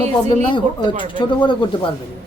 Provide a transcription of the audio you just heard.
Problem নাই, ছোট বড় করতে পারবেন।